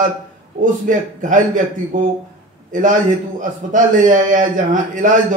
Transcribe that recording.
उस घायल व्यक्ति को इलाज हेतु अस्पताल ले जाया गया, जहां इलाज।